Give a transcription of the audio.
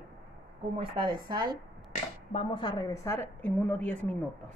Cómo está de sal. Vamos a regresar en unos 10 minutos.